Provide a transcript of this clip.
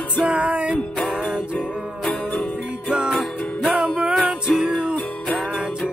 Time. I just become number two. I